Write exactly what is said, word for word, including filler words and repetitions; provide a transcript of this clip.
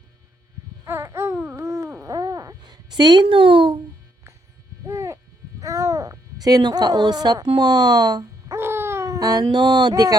Sino? Sino kausap mo? Ano, di ka